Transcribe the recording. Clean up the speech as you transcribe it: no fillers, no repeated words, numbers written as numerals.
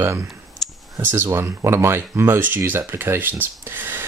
This is one of my most used applications.